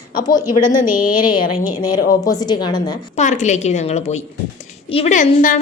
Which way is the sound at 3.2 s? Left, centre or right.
Left.